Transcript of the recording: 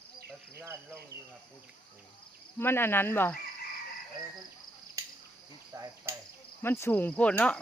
ไปสิลาดลงอยู่ครับ มันอันนั้นบ่ เออ มันติดสายไฟ มันสูงโพดเนาะ